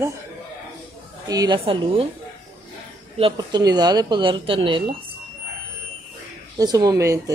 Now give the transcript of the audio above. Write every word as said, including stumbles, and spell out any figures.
Y la salud, la oportunidad de poder tenerlas en su momento.